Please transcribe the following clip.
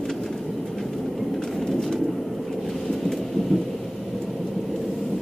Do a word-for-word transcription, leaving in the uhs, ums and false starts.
(no speech)